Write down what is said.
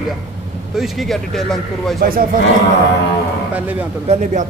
तो इसकी क्या डिटेल अंकुर भाई साहब? फर्स्ट टाइम पहले ब्याह। पहले ब्याह।